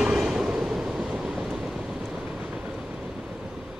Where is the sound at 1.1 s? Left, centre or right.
Centre.